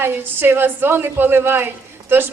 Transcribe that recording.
Ще й вазони поливають. Тож.